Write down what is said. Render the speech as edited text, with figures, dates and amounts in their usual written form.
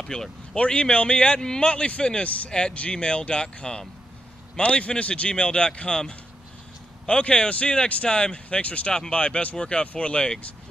Or email me at motleyfitness@gmail.com. motleyfitness@gmail.com. Okay, I'll see you next time. Thanks for stopping by. Best workout for legs.